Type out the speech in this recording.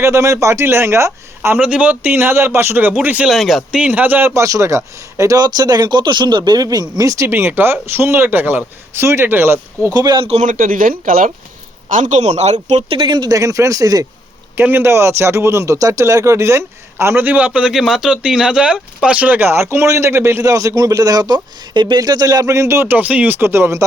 টাকা দামের পার্টি লেহেঙ্গা আমরা দিব 3500 টাকা। বুটিক্সের লেহেঙ্গা 3500 টাকা। এটা হচ্ছে দেখেন কত সুন্দর বেবি পিঙ্ক, মিষ্টি পিঙ্ক, একটা সুন্দর একটা কালার, সুইট একটা কালার, খুবই আনকমন একটা design, colour uncommon. আর প্রত্যেকটা কিন্তু দেখেন ফ্রেন্ডস, এই যে can can দেওয়া আছে হাঁটু পর্যন্ত, চারটে লেয়ার করা ডিজাইন। আমরা দিব আপনাদেরকে মাত্র 3500 টাকা। আর কোমরে কিন্তু একটা বেল্ট দেওয়া আছে, কোমর বেল্টে দেখা তো, এই বেল্টটা চাইলে আপনি কিন্তু টপসে ইউজ করতে পারবেন।